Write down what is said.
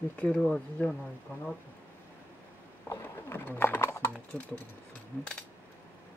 いける味じゃないかなと思いますね。ちょっとごめんなさいね。